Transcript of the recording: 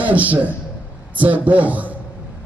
Перше – це Бог.